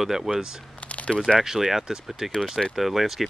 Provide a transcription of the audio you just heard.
That was actually at this particular site. The landscape